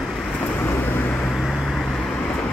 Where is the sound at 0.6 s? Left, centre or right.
Left.